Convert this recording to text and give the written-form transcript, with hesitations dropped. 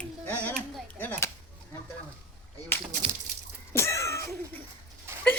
കൈ.